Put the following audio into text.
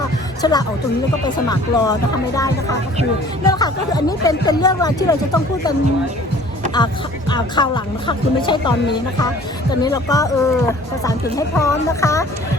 ฉันลาออกตรงนี้แล้วก็ไปสมัครรอนะคะไม่ได้นะคะ ก็คือนั่นแหละค่ะก็คืออันนี้เป็นเรื่องราวที่เราจะต้องพูดกัน คราวหลังนะคะคือไม่ใช่ตอนนี้นะคะ ตอนนี้เราก็เออภาษาอังกฤษให้พร้อมนะคะ